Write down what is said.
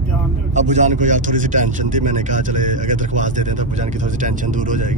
अब्बू जान को यार थोड़ी सी टेंशन थी, मैंने कहा चले अगर दरख्वास्त देते हैं तो अब्बू जान की थोड़ी सी टेंशन दूर हो जाएगी।